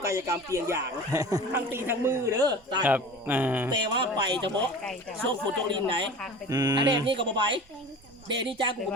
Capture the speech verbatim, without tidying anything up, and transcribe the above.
กายกรรมเปียงอย่าง ทั้งตีนทั้งมือเด้อตาย ครับอ่า แต่ว่าไปเฉพาะช่วงฝนตกดินไหน อืม ถ้าแดดนี่ก็บ่ไป แดดนี่จ้ากูก็